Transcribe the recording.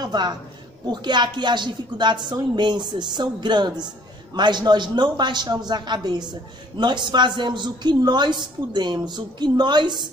Jeová, porque aqui as dificuldades são imensas, são grandes, mas nós não baixamos a cabeça. Nós fazemos o que nós podemos, o que nós.